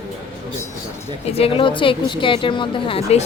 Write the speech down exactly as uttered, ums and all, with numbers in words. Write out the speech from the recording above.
দেখতে পারেন। এই যেগুলো হচ্ছে একুশ ক্যারেটের মধ্যে, হ্যাঁ।